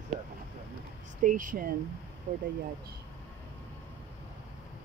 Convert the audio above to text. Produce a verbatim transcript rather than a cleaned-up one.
Station for the yacht.